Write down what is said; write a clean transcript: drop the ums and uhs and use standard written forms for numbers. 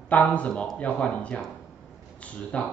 当什么要换一下，直到。